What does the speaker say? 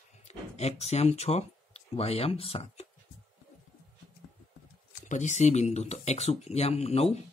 X યામ 6, Y યામ 7. પછી સી બિંદુ, તો એક્સ યામ 9.